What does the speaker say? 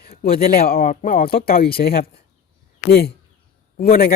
งวดที่แล้วออกมาออกตัวเก่าอีกเฉยครับ นี่ งวดนั้นก็